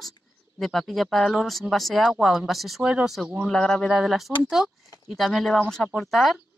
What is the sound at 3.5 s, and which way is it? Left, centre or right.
Speech, centre.